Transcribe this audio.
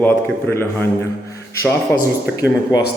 Кладки прилягання. Шафа з ось такими класними.